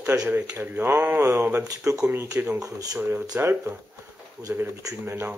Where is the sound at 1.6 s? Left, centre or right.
Right.